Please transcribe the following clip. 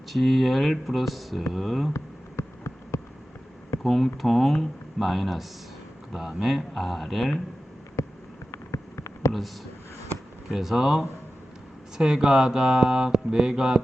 GL 플러스 공통 마이너스, 그 다음에 RL 플러스. 그래서 세 가닥, 네 가닥.